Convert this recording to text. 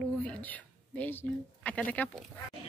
O vídeo. Beijinho. Até daqui a pouco.